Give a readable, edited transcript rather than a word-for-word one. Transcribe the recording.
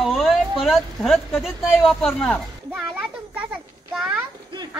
होय, परत खरंच कधीच नाही वापरणार. झाला तुमचा सत्कार.